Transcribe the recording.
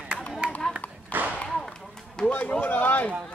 รู้อายุเลย